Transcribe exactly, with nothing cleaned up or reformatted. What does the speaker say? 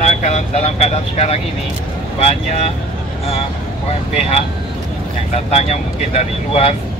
Dalam keadaan sekarang ini banyak uh, pihak yang datangnya mungkin dari luar.